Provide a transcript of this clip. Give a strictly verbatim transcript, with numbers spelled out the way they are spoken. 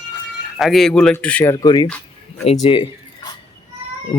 আগে এগুলো একটু শেয়ার করি। এই যে।